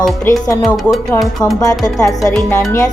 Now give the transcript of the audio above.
ઓપરેશનો, ગોઠણ, ખંભા તથા શરીરના અન્ય.